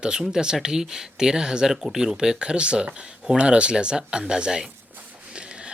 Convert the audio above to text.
असून त्यासाठी 13,000 कोटी रुपये खर्च होणार असल्याचा अंदाज आहे.